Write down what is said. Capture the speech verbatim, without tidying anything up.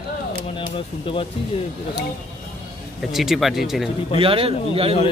মানে আমরা শুনতে পাচ্ছি যে এরকম চিঠি পাঠিয়েছিলেন। চিঠি বিহারের বিহারের।